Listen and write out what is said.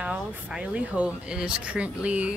Now, finally home. It is currently